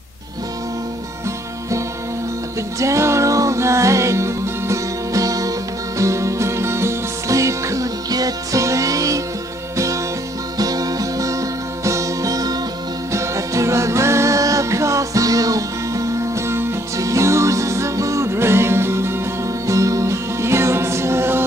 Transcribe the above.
I've been down all night. Sleep couldn't get to me. After I'd rented a costume to use as a mood ring, you tell.